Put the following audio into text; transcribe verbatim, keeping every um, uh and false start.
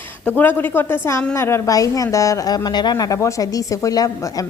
তো ঘোরাঘুরি করতেছে আপনার আর বাই হ্যান্দার মানে রান্নাটা বসায় দিছে পইলা।